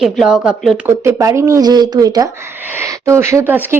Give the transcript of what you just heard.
Vlog upload করতে পারিনি যেহেতু এটা, তো সেহেতু আজকে।